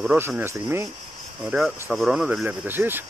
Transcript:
Σταυρώσω μια στιγμή. Ωραία, σταυρώνω, δεν βλέπετε εσείς.